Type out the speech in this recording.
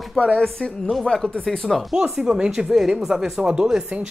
Que parece, não vai acontecer isso não. Possivelmente veremos a versão adolescente.